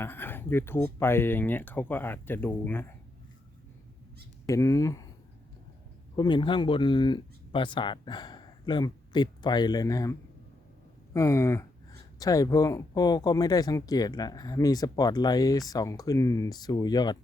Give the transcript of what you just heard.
YouTube ไปอย่างเงี้ยเขาก็อาจจะดูนะ ผมเห็นข้างบนปราสาท เริ่มติดไฟเลยนะครับ เออ ใช่เพราะก็ไม่ได้สังเกตละมีสปอตไลท์ส่องขึ้นสู่ยอด